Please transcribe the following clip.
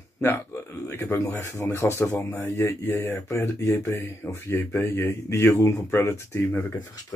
Ja, ik heb ook nog even van die gasten van JP of JP, J, die Jeroen van Predator Team heb ik even gesproken.